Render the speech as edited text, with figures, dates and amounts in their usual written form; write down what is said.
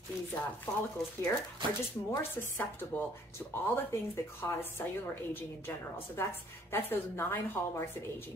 These follicles here are just more susceptible to all the things that cause cellular aging in general. So that's those 9 hallmarks of aging.